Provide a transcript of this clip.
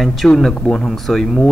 ជូននូវក្បួនហុងស៊ុយមួ